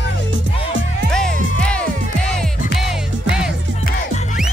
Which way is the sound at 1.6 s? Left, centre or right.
Centre.